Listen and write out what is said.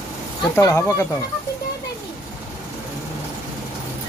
କେତେବେଳେ ହବ, କେତେବେଳେ?